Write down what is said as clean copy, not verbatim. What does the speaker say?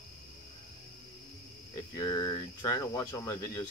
If you're trying to watch all my videos